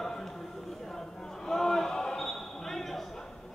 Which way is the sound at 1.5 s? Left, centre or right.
Centre.